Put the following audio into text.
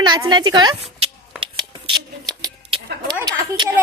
নাচি নাচি করো। ওই কাকি।